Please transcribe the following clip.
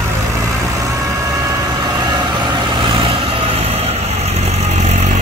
(no speech)